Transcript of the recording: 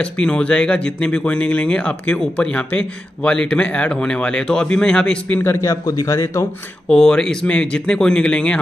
Spin हो जाएगा, जितने भी कॉइन निकलेंगे आपके ऊपर यहाँ पे वॉलेट में ऐड होने वाले हैं। तो अभी मैं यहाँ पे स्पिन करके आपको दिखा देता हूँ और इसमें जितने कॉइन निकलेंगे।